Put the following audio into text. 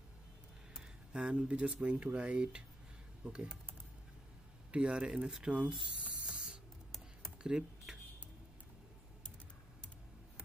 And we'll be just going to write, okay, trns transcript.